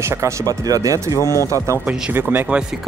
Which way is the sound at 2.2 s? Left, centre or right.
Right.